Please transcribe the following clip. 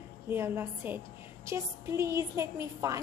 Leola said. Just please let me find